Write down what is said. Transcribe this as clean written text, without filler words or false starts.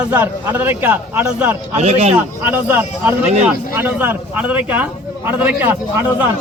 8000, 8000 টাকা, 8000, 8000 টাকা, 8000, 8000 টাকা, 8000 টাকা, 8000 টাকা, 8000।